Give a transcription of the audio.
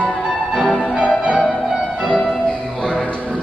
In order to